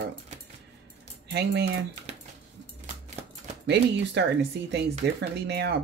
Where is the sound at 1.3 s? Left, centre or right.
Right.